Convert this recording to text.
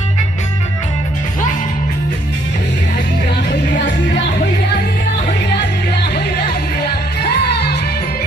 호야리야 호야리야 호야리야 호야리야 호야리야.